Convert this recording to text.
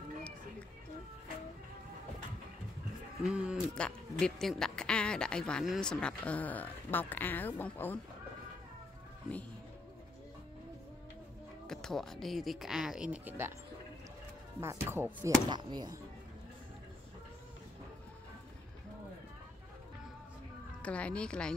ដាក់របៀបទាំងដាក់ក្អាវដាក់អីវ៉ាន់សម្រាប់បោកក្អាវបងប្អូននេះកធក់នេះទីក្អាវអីនេះគេដាក់បាក់ខោបវាដាក់វាកន្លែងនេះកន្លែង។